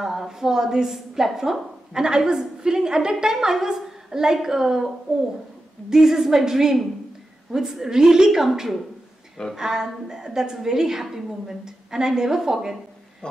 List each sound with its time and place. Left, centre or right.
0.0 s a woman's voice: centre
9.6 s a woman's voice: centre
11.1 s a woman's voice: centre
11.6 s a woman's voice: centre
13.2 s a sound: left